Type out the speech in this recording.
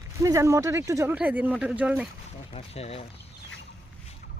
আপনি যান, মোটরে একটু জল উঠাই দিন, মোটরে জল নেই। শেষ।